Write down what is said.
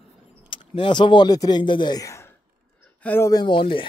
När jag så vanligt ringde dig. Här har vi en vanlig.